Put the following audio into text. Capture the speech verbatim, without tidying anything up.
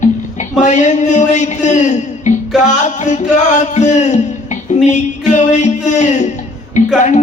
மயங்க வைத்து, காத்து காத்து நிக்க வைத்து கண்.